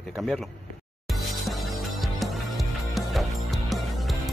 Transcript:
Hay que cambiarlo.